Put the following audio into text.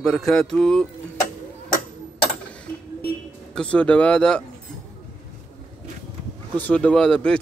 Barakaatu. Kusoo dhawaada, kusoo dhawaada.